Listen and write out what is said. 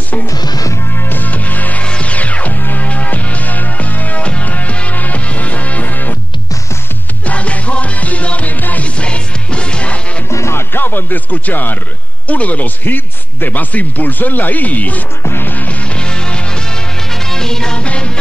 La mejor 93. Acaban de escuchar uno de los hits de más impulso en la I.